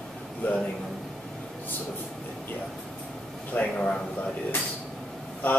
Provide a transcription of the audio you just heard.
Learning and sort of, yeah, playing around with ideas.